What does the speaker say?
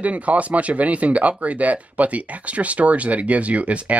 Didn't cost much of anything to upgrade that, but the extra storage that it gives you is